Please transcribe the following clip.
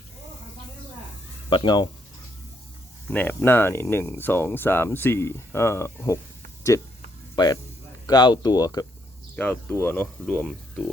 ปัดเงา แหนบหน้านี่1 2 3 4 5 6 7 8 9 ตัวครับ9ตัวเนาะรวมตัว